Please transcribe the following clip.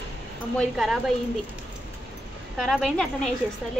అమ్మో ఇది ఖరాబ్ అయ్యింది, ఖరాబ్ అయింది, అట్లనే వేసేస్తారు.